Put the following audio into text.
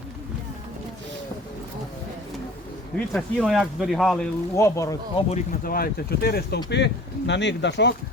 Дивіться, сіно як зберігали у оборог, оборіг називається, чотири стовпи, на них дашок.